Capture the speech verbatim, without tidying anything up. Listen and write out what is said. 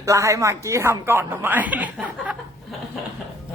แล้วให้มากกี้ทำก่อนทำไม